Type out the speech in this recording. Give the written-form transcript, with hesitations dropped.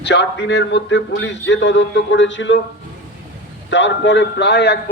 4 দিনের মধ্যে পুলিশ যে তদন্ত করেছিল, তারপরে প্রায় এক